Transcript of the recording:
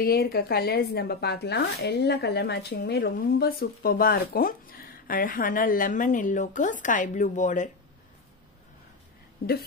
இருக்க கலர்ஸ் நம்ம பார்க்கலாம். எல்லா கலர் மேட்சிங்குமே ரொம்ப சூப்பராக இருக்கும். அழகான லெமன் எல்லோக்கு sky blue border.